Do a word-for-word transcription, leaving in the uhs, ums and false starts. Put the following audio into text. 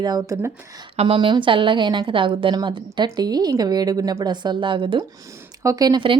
తాగుతున్నాం. అమ్మ మేము చల్లగా అయినాక తాగుద్ది అనమాట టీ, ఇంకా వేడిగున్నప్పుడు అస్సలు తాగదు. ఓకేనా ఫ్రెండ్స్.